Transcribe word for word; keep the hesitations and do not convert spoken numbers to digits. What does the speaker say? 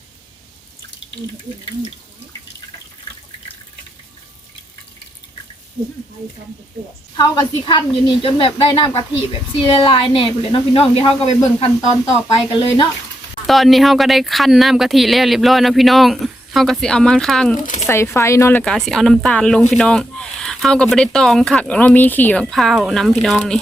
เฮากับสิขั้นอยู่นี่จนแบบได้น้ำกะทิแบบซีละลายแน่ไปเลยเนาะพี่น้องเดี๋ยวเฮาก็ไปเบิ่งขั้นตอนต่อไปกันเลยเนาะตอนนี้เฮาก็ได้คั่นน้ำกะทิแล้วเรียบร้อยเนาะพี่น้องเฮาก็สิเอามาข้างใส่ไฟเนาะแล้วก็สิเอาน้ำตาลลงพี่น้อง เฮาก็บ่ได้ตองคักเนาะมีขี้มะพร้าวนํพี่น้องนี่